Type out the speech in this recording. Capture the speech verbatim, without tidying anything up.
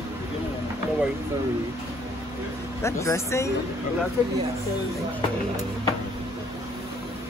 No worries, sorry. That dressing? Yes. Okay.